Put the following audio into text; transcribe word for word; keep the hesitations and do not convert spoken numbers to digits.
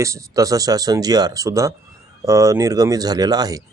तसा शासन जी आरसुद्धा निर्गमित झालेला आहे.